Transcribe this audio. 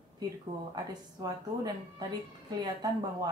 Virgo, ada sesuatu dan tadi kelihatan bahwa